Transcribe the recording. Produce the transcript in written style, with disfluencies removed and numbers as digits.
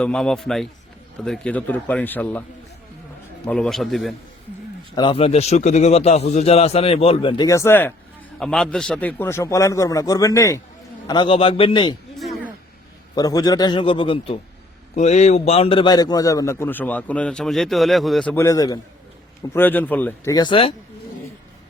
মা বাপ নাই, তাদেরকে যতটুকু পারেন ইনশাল্লাহ ভালোবাসা দিবেন। আর আপনাদের সুখ দুঃখের কথা হুজুর যারা আছেন বলবেন, ঠিক আছে? আর মাদের সাথে কোনো সময় পলায়ন করবেন না, করবেন নি? আনাগো বাগবেন নি? পরে হুজুরা টেনশন করবো কিন্তু। এই বাউন্ডারির বাইরে কোনো যাবেন না কোনো সময়। কোনো সময় যেতে হলে হুজুর কাছে বলে যাবেন প্রয়োজন পড়লে, ঠিক আছে?